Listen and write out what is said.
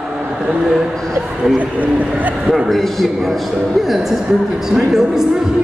And Rich. And not Rich so much, though. Yeah, it's his birthday too. I know he's not here.